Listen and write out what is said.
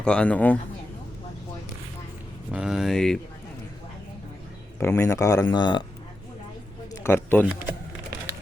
Kaano oh. May parang may nakaharang na karton.